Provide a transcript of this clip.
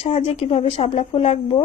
সাহায্যে কিভাবে শাপলা ফুল আঁকবো।